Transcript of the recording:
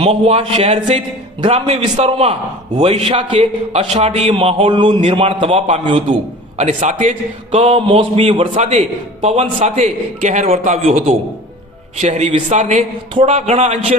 મહુવા શહેર સહિત ગ્રામ્ય વિસ્તારોમાં વૈશાખે અષાઢી માહોલનું નિર્માણ થવા પામ્યું હતું અને સાથે જ કમોસમી વરસાદે પવન સાથે કહેર વર્તાવ્યો હતો. શહેરી વિસ્તારને થોડા ઘણા અંશે.